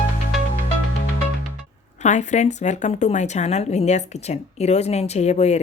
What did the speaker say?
Hi friends, welcome to my channel Vindhya's kitchen. ఈరోజు నేను చేయబోయే